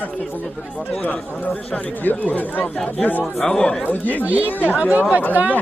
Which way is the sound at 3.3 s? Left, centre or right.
Centre.